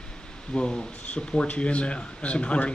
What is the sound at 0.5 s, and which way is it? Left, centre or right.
Speech, left.